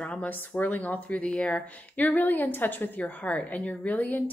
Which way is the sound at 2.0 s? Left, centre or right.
Left.